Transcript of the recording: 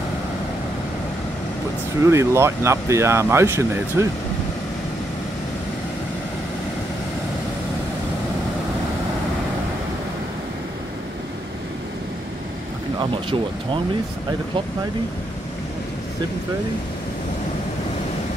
It's really lighting up the ocean there too. I think, I'm not sure what time it is, 8 o'clock maybe, 7:30.